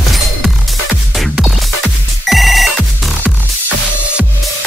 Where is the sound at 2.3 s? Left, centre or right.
Centre.